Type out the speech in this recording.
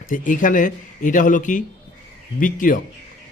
তো এখানে এটা হলো কি? বিক্রিয়ক।